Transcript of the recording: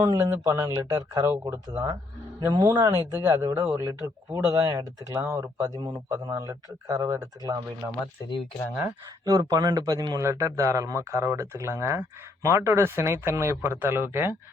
11லேருந்து 12 litre கறவை கொடுத்து தான். இந்த மூணாணையத்துக்கு அதை விட 1 லிட்டர் கூட தான் எடுத்துக்கலாம். ஒரு 13-14 லிட்டர் கறவை எடுத்துக்கலாம் அப்படின்ற மாதிரி தெரிவிக்கிறாங்க. இல்லை ஒரு 12-13 லிட்டர் தாராளமாக கறவை எடுத்துக்கலாங்க. மாட்டோட சினைத்தன்மையை பொறுத்த அளவுக்கு.